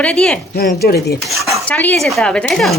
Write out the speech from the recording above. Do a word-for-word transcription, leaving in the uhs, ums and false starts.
জোরে দিয়ে? হুম, জোরে দিয়ে। চালিয়ে যেতে হবে, তাই তো?